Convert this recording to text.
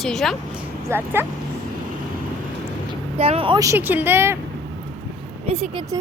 Süreceğim zaten. Yani o şekilde bisikletin.